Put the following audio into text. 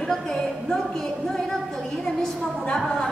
No era el que li era més favorable a la.